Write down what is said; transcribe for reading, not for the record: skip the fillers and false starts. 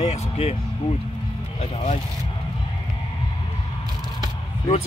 Nee, ist okay. Gut. Alter, reicht. Nur